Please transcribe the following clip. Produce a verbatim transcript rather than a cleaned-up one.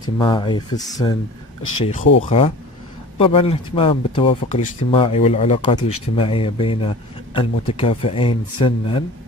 الاجتماعي في السن الشيخوخة. طبعا الاهتمام بالتوافق الاجتماعي والعلاقات الاجتماعية بين المتكافئين سنا.